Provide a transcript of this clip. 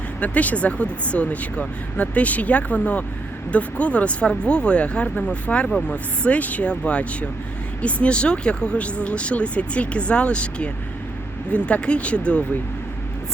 На те, що заходить сонечко, на те, що як воно довкола розфарбовує гарними фарбами все, що я бачу. І сніжок, якого ж залишилися тільки залишки, він такий чудовий.